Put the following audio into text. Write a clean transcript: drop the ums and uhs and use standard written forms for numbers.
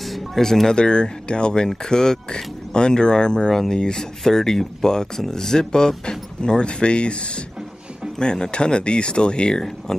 There's another Dalvin Cook. Under Armour on these, 30 bucks on the zip up. North Face. Man, a ton of these still here on